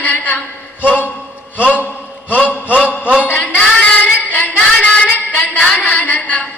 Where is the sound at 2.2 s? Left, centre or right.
Left.